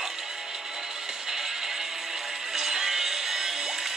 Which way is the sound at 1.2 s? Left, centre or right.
Centre.